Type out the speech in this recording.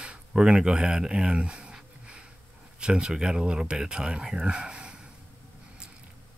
We're going to go ahead and, since we got a little bit of time here,